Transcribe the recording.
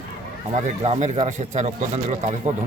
আমাদের গ্রামের যারা স্বেচ্ছায় রক্তদান দিল তাদেরকেও।